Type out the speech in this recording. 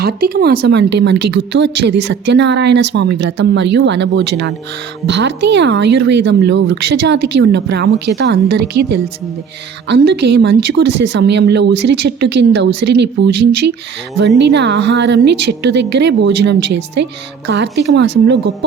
కార్తీక మాసం అంటే మనకి గుర్తు వచ్చేది సత్యనారాయణ స్వామి వ్రతం మరియు వనభోజనాలు. భారతీయ ఆయుర్వేదంలో వృక్షజాతికి ఉన్న ప్రాముఖ్యత అందరికీ తెలిసిందే. అందుకే మంచు కురిసే సమయంలో ఉసిరి చెట్టు కింద ఉసిరిని పూజించి వండిన ఆహారంని చెట్టు దగ్గరే భోజనం చేస్తే కార్తీక మాసంలో గొప్ప.